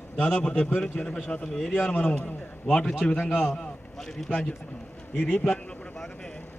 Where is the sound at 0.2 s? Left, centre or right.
Centre.